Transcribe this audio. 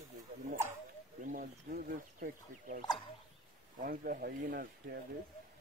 You must do this quick because once the hyenas hear this,